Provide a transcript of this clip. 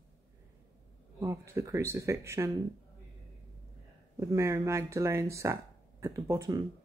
after the crucifixion, with Mary Magdalene sat at the bottom.